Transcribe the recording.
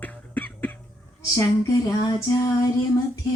ശങ്കരാചാര്യമധ്യ.